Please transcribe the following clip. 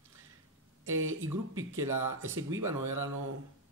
E i gruppi che la eseguivano erano?